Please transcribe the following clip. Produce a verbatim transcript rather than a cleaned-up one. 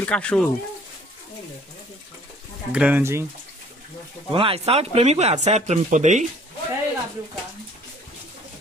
Cachorro. Grande, hein? Vamos lá, instala aqui pra mim, cunhado, certo? Pra mim poder ir? Pera aí, lá abrir o carro.